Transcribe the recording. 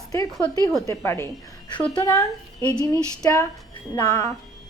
স্বাস্থ্যের ক্ষতি হতে পারে। সুতরাং এই জিনিসটা না।